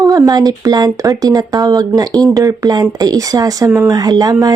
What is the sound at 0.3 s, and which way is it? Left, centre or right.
Speech, right.